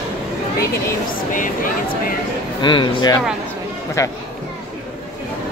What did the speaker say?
Bacon and spam, egg and spam. Yeah. Go around this way. Okay.